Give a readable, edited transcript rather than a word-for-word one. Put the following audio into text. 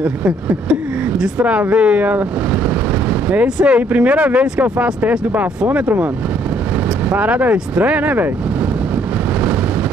Destravei ela. É isso aí, primeira vez que eu faço teste do bafômetro, mano. Parada estranha, né, velho?